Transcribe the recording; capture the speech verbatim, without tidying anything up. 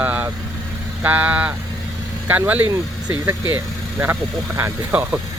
กา การวลินศรีสะเกษนะครับผมอ่านไม่ออก